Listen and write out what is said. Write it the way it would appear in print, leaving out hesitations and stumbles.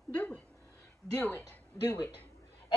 Do it. Do it. Do it.